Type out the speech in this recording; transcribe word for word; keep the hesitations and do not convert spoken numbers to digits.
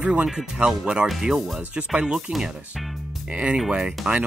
Everyone could tell what our deal was just by looking at us. Anyway, I know.